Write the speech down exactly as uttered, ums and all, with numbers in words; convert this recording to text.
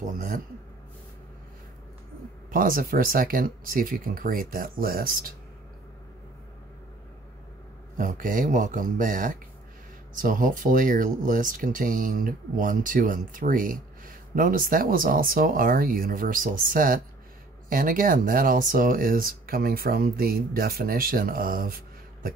Complement. Pause it for a second, see if you can create that list. Okay, welcome back. So hopefully your list contained one, two, and three. Notice that was also our universal set. And again, that also is coming from the definition of the